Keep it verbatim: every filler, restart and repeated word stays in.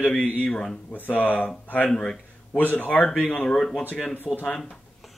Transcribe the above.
W E run with uh, Heidenreich, was it hard being on the road once again full time?